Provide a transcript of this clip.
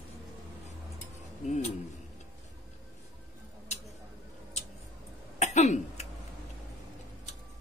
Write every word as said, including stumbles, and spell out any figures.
Hmm.